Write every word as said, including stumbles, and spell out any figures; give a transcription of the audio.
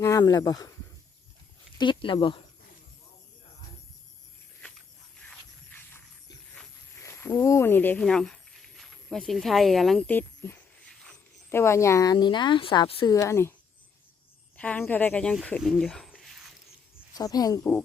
งามแล้วบ่ ติดแล้วบ่ อู้นี่เด้พี่น้อง ว่าสิงไข่กำลังติด แต่ว่าหญ้าอันนี้นะสาบเสือนี่ ทางเท่าไรก็ยังขึ้นอยู่ ซอแพงปลูก